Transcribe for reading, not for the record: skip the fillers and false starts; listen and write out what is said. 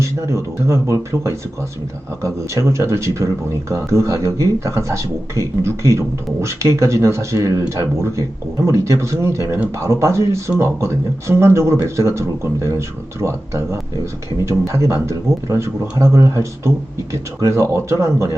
시나리오도 생각해 볼 필요가 있을 것 같습니다. 아까 그 채굴자들 지표를 보니까 그 가격이 딱 한 45K, 6K 정도, 50K까지는 사실 잘 모르겠고, 현물 ETF 승인이 되면은 바로 빠질 수는 없거든요. 순간적으로 매수세가 들어올 겁니다. 이런 식으로 들어왔다가 여기서 개미 좀 타게 만들고 이런 식으로 하락을 할 수도 있겠죠. 그래서 어쩌라는 거냐.